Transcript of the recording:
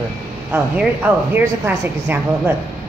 Oh, here's a classic example. Look.